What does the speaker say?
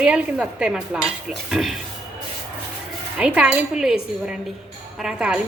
వడియాల కింద వస్తాయి మాట లాస్ట్లో. అవి తాలింపుల్లో వేసి ఇవ్వరండి. మరి ఆ తాలింపు.